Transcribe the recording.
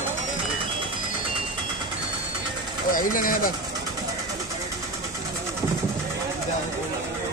ඔව් ඇවිල්ලා නෑ බං.